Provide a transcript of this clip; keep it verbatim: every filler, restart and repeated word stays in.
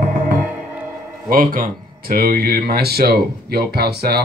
Welcome to my show, Yo Pao Sao.